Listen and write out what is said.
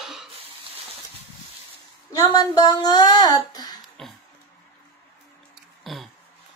Nyaman banget.